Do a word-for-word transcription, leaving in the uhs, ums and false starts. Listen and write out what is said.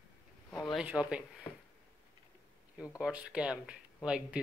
Online shopping. You got scammed like this.